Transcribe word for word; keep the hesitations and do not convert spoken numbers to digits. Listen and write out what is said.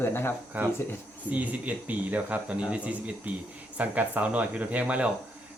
นะครับ ครับ สี่สิบเอ็ด สี่สิบเอ็ด ปีแล้วครับ ตอนนี้ได้ สี่สิบเอ็ด ปี สังกัดสาวน้อยเพชรบ้านแพงมาแล้ว